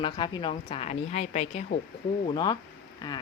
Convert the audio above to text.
นะคะ พี่น้องจ๋าอันนี้ให้ไปแค่ 6 คู่เนาะ